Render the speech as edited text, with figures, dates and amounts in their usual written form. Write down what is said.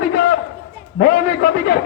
মৌলিক অধিকার।